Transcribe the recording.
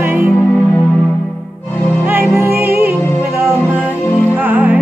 I believe with all my heart.